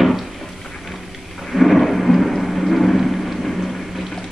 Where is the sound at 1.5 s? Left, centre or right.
Centre.